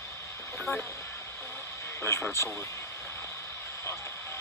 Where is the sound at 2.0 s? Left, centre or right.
Left.